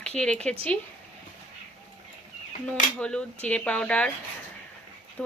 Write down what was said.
মাখিয়ে রেখেছি, নুন, হলুদ, জিরে পাউডার।